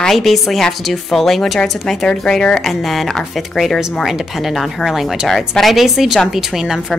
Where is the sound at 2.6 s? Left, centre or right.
Centre.